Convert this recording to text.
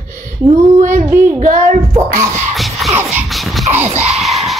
You will be girl forever, ever, ever.